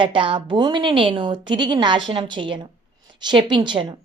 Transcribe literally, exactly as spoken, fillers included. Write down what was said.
భూమిని నేను తిరిగి నాశనం చెయ్యను, శపించను.